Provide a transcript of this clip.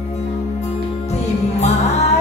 Tìm mãi.